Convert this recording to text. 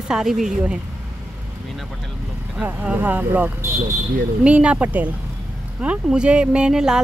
सारी वीडियो है। मीना पटेल ब्लॉग। हाँ, ब्लॉग मीना पटेल। हाँ, मुझे मैंने लाल।